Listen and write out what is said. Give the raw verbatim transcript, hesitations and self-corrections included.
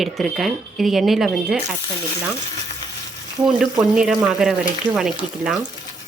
எடுத்திருக்கேன். இது எண்ணெயில் வந்து ஆட் பண்ணிக்கலாம். பூண்டு பொன்னிறம் ஆகிற வரைக்கும் வணக்கிக்கலாம்.